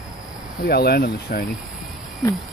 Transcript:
We got land on the shiny.